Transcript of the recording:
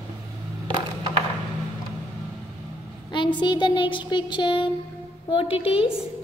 And see the next picture. What it is?